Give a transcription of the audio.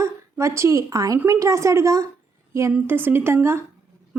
వచ్చి ఆయింట్మెంట్ రాశాడుగా, ఎంత సున్నితంగా.